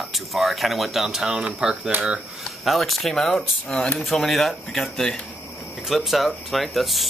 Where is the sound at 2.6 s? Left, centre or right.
Centre.